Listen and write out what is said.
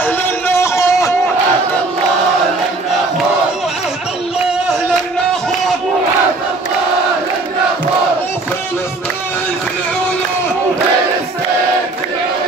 لن نخون، وعهد الله لن نخون، وعهد الله لن نخون، وعهد الله لن نخون، وفلسطين في العيون، وفلسطين في العيون.